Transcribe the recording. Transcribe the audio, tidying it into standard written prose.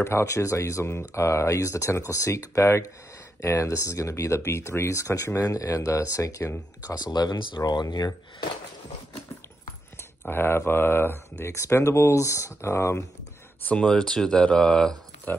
Pouches. I use them. I use the Tentacle Seek bag, and this is going to be the B3's Countryman and the Sanken COS 11s. They're all in here. I have the Expendables, similar to that.